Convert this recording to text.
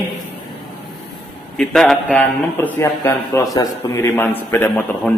Kita akan mempersiapkan proses pengiriman sepeda motor Honda.